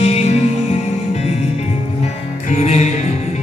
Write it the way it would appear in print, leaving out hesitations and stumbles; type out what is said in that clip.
てくれ。